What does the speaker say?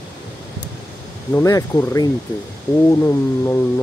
Non è al corrente o non